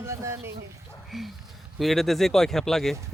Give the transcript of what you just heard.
তো এটাতে যে কয় খ্যাপ লাগে।